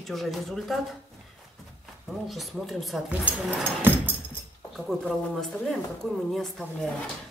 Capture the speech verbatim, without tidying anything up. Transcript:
Уже результат. Мы уже смотрим, соответственно, какой поролон мы оставляем, какой мы не оставляем.